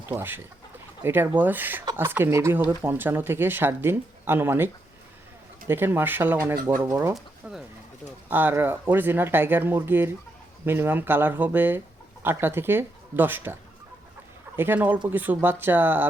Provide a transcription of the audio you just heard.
আসে। এটার বয়স আজকে মেবি হবে 55 থেকে 60 দিন আনুমানিক। দেখেন মার্শাল্লাহ অনেক বড় বড়। আর অরিজিনাল টাইগার মুরগির মিনিমাম কালার হবে 8টা থেকে 10টা। এখানে অল্প কিছু বাচ্চা।